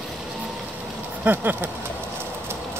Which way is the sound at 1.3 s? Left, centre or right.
Right.